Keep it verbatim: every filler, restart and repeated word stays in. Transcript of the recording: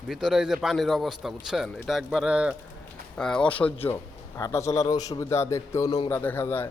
ভিতরে এই যে পানির অবস্থা, বুঝছেন, এটা একবারে অসহ্য, হাঁটা চলার অসুবিধা, দেখতেও নোংরা দেখা যায়।